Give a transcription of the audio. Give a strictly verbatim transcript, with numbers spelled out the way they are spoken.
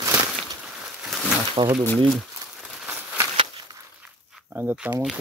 Na fava do milho. Ainda tá muito.